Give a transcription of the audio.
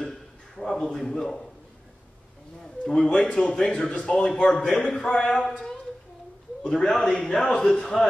It probably will. Amen. Do we wait till things are just falling apart, then we cry out? Well, the reality, now's the time.